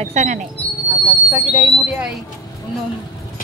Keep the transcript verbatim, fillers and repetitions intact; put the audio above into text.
Tagsa nga ni. Ah, tagsa giday mo di ay unom.